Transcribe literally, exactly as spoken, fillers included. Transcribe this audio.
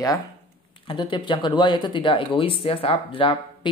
Ya. Itu tips yang kedua, yaitu tidak egois ya saat drafting.